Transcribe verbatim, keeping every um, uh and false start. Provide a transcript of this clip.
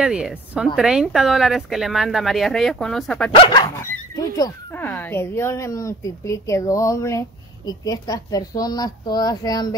diez. Son treinta dólares que le manda María Reyes con los zapatitos. Chucho, Ay. Que Dios le multiplique doble y que estas personas todas sean